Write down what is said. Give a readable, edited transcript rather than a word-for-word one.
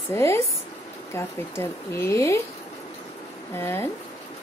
This is capital A and